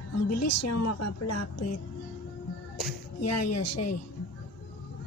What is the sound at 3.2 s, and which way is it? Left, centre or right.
Speech, left.